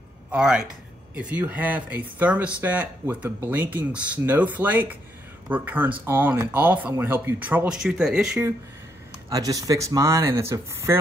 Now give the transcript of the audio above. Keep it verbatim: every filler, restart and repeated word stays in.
All right, if you have a thermostat with the blinking snowflake where it turns on and off, I'm gonna help you troubleshoot that issue. I just fixed mine and it's a fairly